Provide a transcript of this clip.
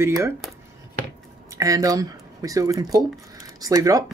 Video, and we see what we can pull. Sleeve it up.